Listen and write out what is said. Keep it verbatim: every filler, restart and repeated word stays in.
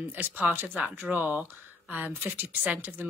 As part of that draw, um, fifty percent of the